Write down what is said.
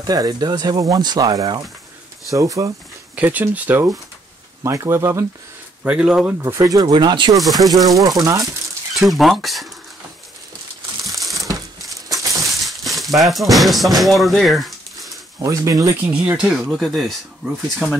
That it does have a one slide out. Sofa, kitchen, stove, microwave oven, regular oven, refrigerator. We're not sure if refrigerator work or not. Two bunks. Bathroom, there's some water there. Oh, he's been leaking here too. Look at this. Roof is coming.